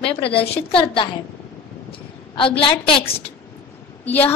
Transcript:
में प्रदर्शित करता है। अगला टेक्स्ट। यह।